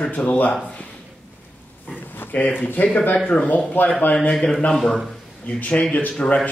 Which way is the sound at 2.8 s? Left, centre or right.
Left.